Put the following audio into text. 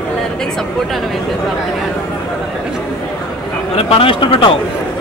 എല്ലാവരുടെയും സപ്പോർട്ടാണ് വേണ്ടത്, പ്രാർത്ഥനയാണ്. പടം ഇഷ്ടപ്പെട്ടോ?